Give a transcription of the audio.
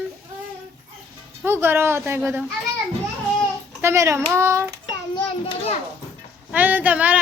શું કરો તમે બધો? તમે રમો અને તમારા.